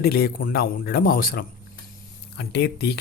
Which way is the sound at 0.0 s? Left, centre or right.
Left.